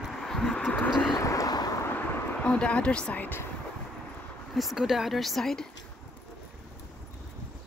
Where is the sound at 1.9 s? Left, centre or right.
Centre.